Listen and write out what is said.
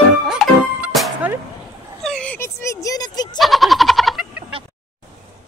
It's video, not picture.